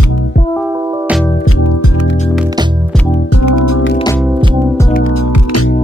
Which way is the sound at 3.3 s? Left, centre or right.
Left.